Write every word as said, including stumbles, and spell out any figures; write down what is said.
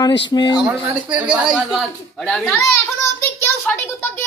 Punishment. আমার punishment. তাহলে এখনো অবধি কেউ সঠিক উত্তর দিয়ে।